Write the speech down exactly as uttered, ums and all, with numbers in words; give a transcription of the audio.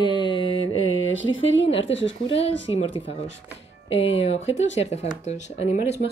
Eh, eh, Slytherin, artes oscuras y mortífagos. Eh, objetos y artefactos. Animales mágicos.